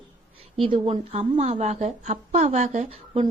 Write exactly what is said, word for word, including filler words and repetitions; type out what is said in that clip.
இது உன் அம்மாவாக அப்பாவாக உன்.